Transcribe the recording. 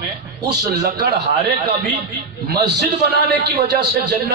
उस लकड़हारे का भी मस्जिद बनाने की वजह से जन्नत।